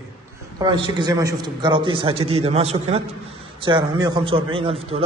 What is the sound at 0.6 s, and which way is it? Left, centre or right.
A man's voice, centre.